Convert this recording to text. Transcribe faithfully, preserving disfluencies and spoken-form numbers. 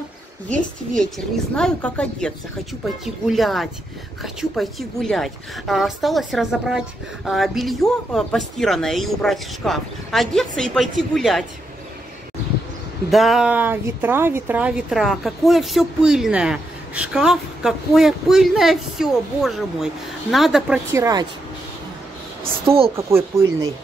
Есть ветер, не знаю, как одеться. Хочу пойти гулять. Хочу пойти гулять. А, осталось разобрать а, белье постиранное и убрать в шкаф. Одеться и пойти гулять. Да, ветра, ветра, ветра. Какое все пыльное. Шкаф, какое пыльное все, боже мой. Надо протирать. Стол какой пыльный.